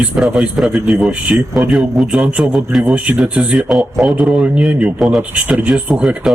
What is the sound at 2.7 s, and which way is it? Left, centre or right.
Speech, centre.